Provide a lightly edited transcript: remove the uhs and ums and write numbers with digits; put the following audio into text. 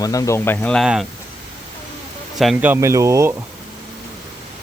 มันต้องลงไปข้างล่าง ฉันก็ไม่รู้